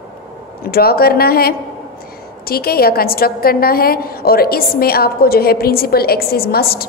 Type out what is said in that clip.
Draw करना है, ठीक है, या कंस्ट्रक्ट करना है। और इसमें आपको जो है principal axis must.